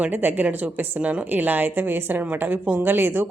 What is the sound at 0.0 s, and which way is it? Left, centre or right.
A woman's voice, right.